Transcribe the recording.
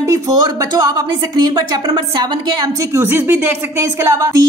24। बच्चों आप अपनी स्क्रीन पर चैप्टर नंबर 7 के MCQs भी देख सकते हैं। इसके अलावा।